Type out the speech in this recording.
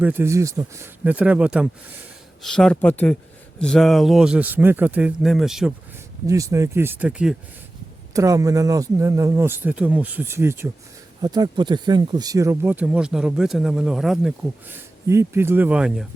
Звісно, не треба там шарпати за лози, смикати ними, щоб дійсно якісь такі травми не наносити тому суцвіттю. А так потихеньку всі роботи можна робити на винограднику і підливання.